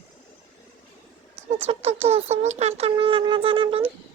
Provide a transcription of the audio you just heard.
খুবই ছোট্ট একটি রেসিপি, কার কেমন লাগলো জানাবেন।